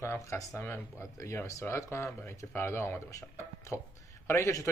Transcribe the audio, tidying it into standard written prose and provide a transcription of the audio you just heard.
کنم خستم، باید یه استراحت کنم برای اینکه فردا آماده باشم. خب، حالا اینکه چطور.